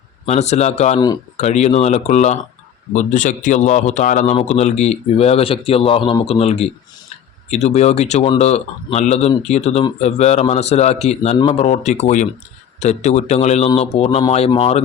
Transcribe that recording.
മനസ്സിലാക്കാൻ കഴിയുന്ന നിലക്കുള്ള ബുദ്ധിശക്തി അള്ളാഹു തആല നമുക്ക് നൽകി, വിവേകശക്തി അള്ളാഹു നമുക്ക് നൽകി. ഇതുപയോഗിച്ചുകൊണ്ട് നല്ലതും ചീത്തതും വെവ്വേറെ മനസ്സിലാക്കി നന്മ പ്രവർത്തിക്കുകയും തെറ്റുകുറ്റങ്ങളിൽ നിന്ന് പൂർണ്ണമായും മാറി.